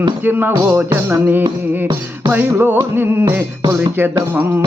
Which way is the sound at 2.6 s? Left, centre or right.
Right.